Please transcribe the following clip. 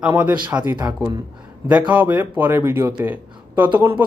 আমাদের সাথেই থাকুন। দেখা হবে পরের ভিডিওতে। ততক্ষণ।